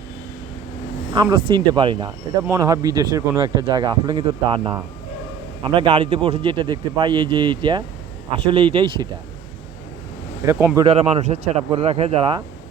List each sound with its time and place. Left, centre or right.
1.1 s speech: centre
10.4 s speech: centre
10.8 s speech: right